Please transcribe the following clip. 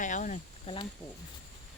เอานั่นกำลังปลูก